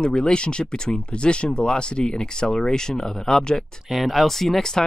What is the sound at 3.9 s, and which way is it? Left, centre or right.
Speech, centre.